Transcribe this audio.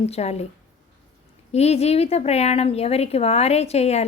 ఈ జీవిత ప్రయాణం ఎవరికి వారే చేయాలి.